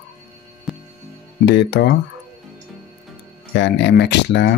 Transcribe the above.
Dito. Yan, MX lang.